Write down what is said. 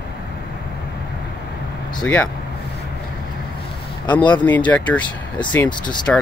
So yeah, I'm loving the injectors. It seems to start